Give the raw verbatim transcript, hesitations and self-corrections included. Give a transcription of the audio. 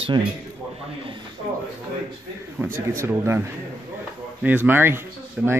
Soon. Once he gets it all done. There's Murray, the main.